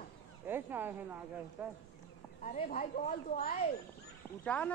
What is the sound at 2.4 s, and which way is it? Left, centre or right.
Speech, left.